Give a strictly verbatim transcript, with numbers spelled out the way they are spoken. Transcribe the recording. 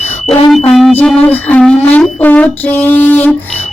ஓம் பஞ்சமுக ஹனுமன் போற்றி.